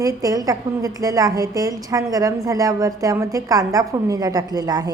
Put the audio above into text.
हे तेल टाकून घेतलेलं आहे. तेल छान गरम झाल्यावर त्यामध्ये कांदा फोडणीला टाकलेला आहे.